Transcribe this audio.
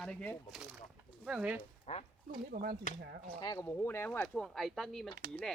โอเค แม่งเฮ้ย ฮะ ลูกนี้ประมาณสิงหาออก แม่ก็บ่ฮู้นะว่าช่วงไอ้ตั้นนี่มันปีแรก